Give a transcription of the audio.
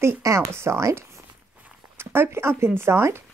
The outside. Open it up inside.